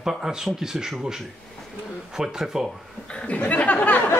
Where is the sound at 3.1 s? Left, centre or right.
Centre.